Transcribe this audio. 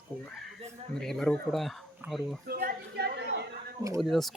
ಅಂದ್ರೆ ಎಲ್ಲರೂ ಕೂಡ ಅವರು ಓದಿದ.